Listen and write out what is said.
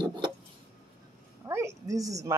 All right, this is my